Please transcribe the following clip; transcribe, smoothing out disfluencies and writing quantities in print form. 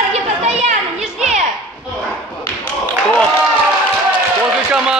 Постоянно, не жди! Стоп! Тоже команда.